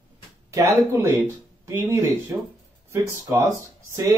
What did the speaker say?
Calculate PV ratio, fixed cost, sale.